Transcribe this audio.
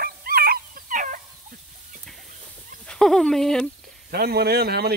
Oh man. 10 went in, how many